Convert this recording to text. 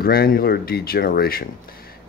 Granular degeneration.